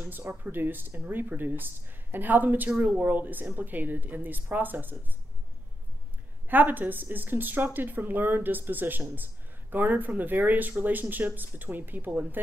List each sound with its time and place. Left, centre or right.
0.0 s speech: right
6.5 s speech: right